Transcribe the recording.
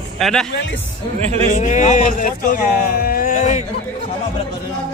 Dah. Let's go, geng. Sama berat badannya.